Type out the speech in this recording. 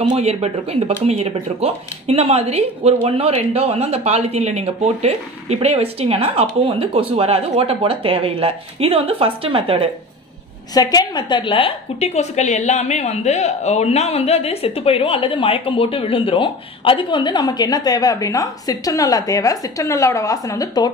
பக்கமும் இயர்பட் இருக்கும், இந்த பக்கமும் இயர்பட் இருக்கும். இந்த மாதிரி ஒரு ஒன்றோ ரெண்டோ வந்து அந்த பாலித்தீனில் நீங்கள் போட்டு இப்படியே வச்சிட்டிங்கன்னா அப்பவும் வந்து கொசு வராது, ஓட்டை போட தேவையில்லை. இது வந்து first method. Second மெத்தடில் குட்டி கொசுக்கள் எல்லாமே வந்து ஒன்றா வந்து அது செத்து போயிடும் அல்லது மயக்கம் போட்டு விழுந்துரும். அதுக்கு வந்து நமக்கு என்ன தேவை அப்படின்னா சிட்ரனல்லா தேவை. சிட்ரனல்லாவோட வாசனை வந்து